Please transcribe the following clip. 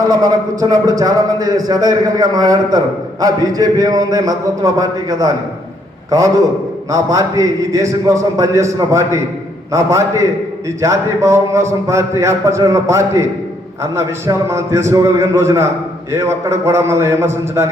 మనం కూర్చున్నప్పుడు చాలా మంది సెటైరికల్ గా మాట్లాడతారు, ఆ బీజేపీ ఏముంది మతతత్వ పార్టీ కదా అని. కాదు, నా పార్టీ ఈ దేశం కోసం పనిచేస్తున్న పార్టీ, నా పార్టీ ఈ జాతీయ భావం కోసం పార్టీ ఏర్పరచిన పార్టీ అన్న విషయాలు మనం తెలుసుకోగలిగిన రోజున ఏ ఒక్కడ కూడా మనల్ని విమర్శించడానికి.